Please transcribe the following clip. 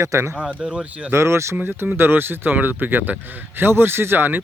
घेताय ना? हा, दरवर्षी. दरवर्षी म्हणजे तुम्ही दरवर्षी टोमॅटोचं पीक घेताय. ह्या वर्षीच्या आणि